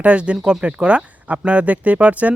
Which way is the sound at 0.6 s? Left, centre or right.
Right.